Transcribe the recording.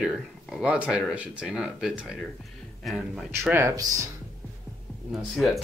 A lot tighter, I should say, not a bit tighter. And my traps, now see that